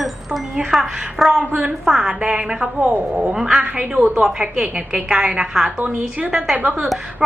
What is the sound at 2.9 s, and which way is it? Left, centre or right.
Speech, right.